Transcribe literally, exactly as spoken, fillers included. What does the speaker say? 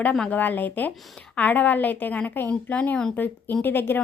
మగవాళ్ళైతే. ఆడవాళ్ళైతే కనుక ఇంట్లోనే ఉంటూ ఇంటి దగ్గర.